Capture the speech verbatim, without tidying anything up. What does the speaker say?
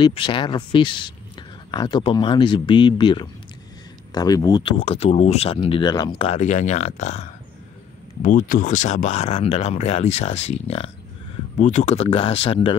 Lip service atau pemanis bibir, tapi butuh ketulusan di dalam karya nyata, butuh kesabaran dalam realisasinya, butuh ketegasan dalam.